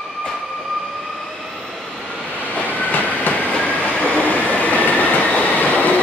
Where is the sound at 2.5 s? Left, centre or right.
Left.